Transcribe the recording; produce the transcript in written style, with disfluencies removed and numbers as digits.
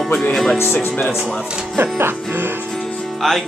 Point they had like 6 minutes left. I